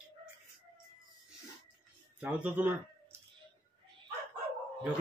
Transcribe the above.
তাও তো তোমার।